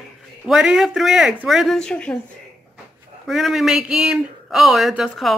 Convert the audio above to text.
Why do you have 3 eggs? Where are the instructions? We're gonna be making, oh, it does call.